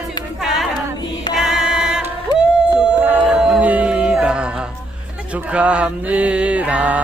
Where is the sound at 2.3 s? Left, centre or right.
Centre.